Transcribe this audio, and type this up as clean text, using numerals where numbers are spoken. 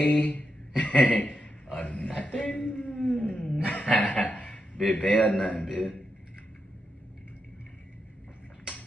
Or nothing. Big bae or nothing, bitch.